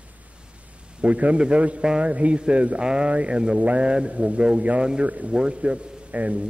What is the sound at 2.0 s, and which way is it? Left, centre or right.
A man's voice, right.